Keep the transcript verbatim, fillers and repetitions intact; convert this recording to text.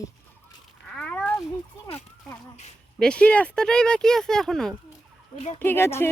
আরো বেশি রাস্তা। বেশি রাস্তাটাই বাকি আছে এখনো। ঠিক আছে।